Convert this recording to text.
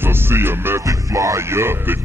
I see them as they fly up. They